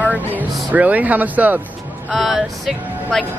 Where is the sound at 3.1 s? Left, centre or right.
Centre.